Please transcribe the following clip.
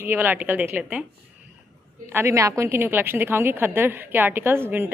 ये वाला आर्टिकल देख लेते हैं। अभी मैं आपको इनकी न्यू कलेक्शन दिखाऊंगी, खद्दर के आर्टिकल्स।